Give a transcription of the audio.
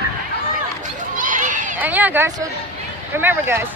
And yeah, guys, so remember, guys.